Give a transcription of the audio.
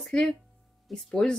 После использования.